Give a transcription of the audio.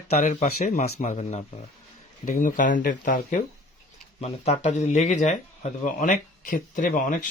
তারের পাশে মাছ মারবেন না আপনারা। এটা কিন্তু কারেন্টের তারকেও, মানে তারটা যদি লেগে যায় হয়তো অনেক ক্ষেত্রে বা অনেক।